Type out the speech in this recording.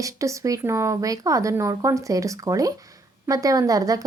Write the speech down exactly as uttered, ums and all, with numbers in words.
ಎಷ್ಟು sweet no ಬೇಕೋ ಅದನ್ನು ನೋಡ್ಕೊಂಡು ಸೇರಿಸ್ಕೊಳ್ಳಿ. ಮತ್ತು ಒಂದು ಅರ್ಧ.